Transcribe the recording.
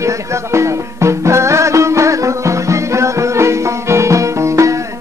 مالو مالو.